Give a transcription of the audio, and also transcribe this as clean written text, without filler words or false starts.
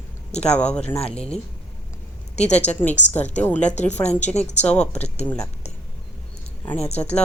गावावरनं आलेली, ती त्याच्यात मिक्स करते. ओल्या त्रिफळांची एक चव अप्रतिम लागते आणि याच्यातलं.